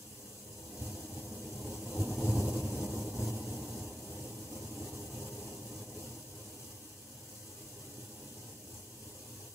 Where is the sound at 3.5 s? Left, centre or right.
Left.